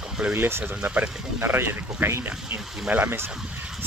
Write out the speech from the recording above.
Con Pablo Iglesias, donde aparece una raya de cocaína encima de la mesa.